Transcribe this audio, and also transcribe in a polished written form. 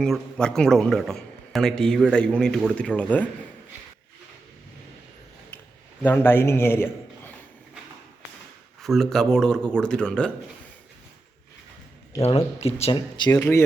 വർക്കും കൂടെ ഉണ്ട് കേട്ടോ. ആണ് ടിവിയുടെ യൂണിറ്റ് കൊടുത്തിട്ടുള്ളത്. ഇതാണ് dining area. Full cupboard work കൊടുത്തിട്ടുണ്ട്. ഇതാണ് കിച്ചൺ. ചെറിയ.